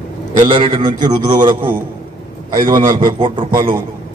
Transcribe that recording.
ఎల్లారెడ్డి నుంచి రుద్రూర్ వరకు 540 కోట్ల రూపాయలు.